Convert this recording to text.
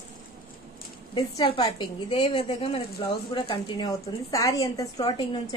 Digital piping ఇదే విధంగా మనకి బ్లౌజ్ కూడా కంటిన్యూ అవుతుంది. శారీ ఎంత స్టార్టింగ్ నుంచి.